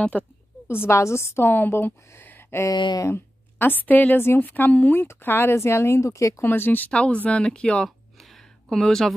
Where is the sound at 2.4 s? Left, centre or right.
Left.